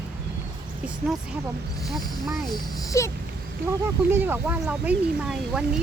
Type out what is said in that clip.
It's not have ไมค์ Shit. แล้วถ้าคุณแม่จะบอกว่าเราไม่มีไมค์วันนี้